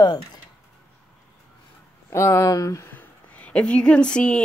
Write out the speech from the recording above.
If you can see,